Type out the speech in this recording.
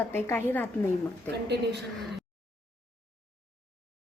जाते, काही राहत नाही मग ते. कंटिन्युएशन.